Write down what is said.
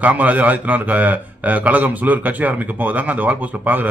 காமராஜர் ஆதித்தனார் கழகம் சொல்லி ஒரு கட்சி ஆரம்பிக்க போதாங்க அந்த வால் போஸ்ட்ல பாக்குறாரு.